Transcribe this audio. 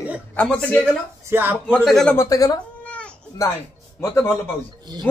ଆଉ ମତେ ଟିକେ ଗଲ, ମତେ ଗଲ, ମତେ ଗଲ। ନାଇଁ, ମତେ ଭଲ ପାଉଛି।